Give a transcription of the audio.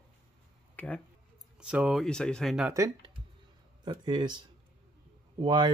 Okay. So, isa-isahin natin. That is y.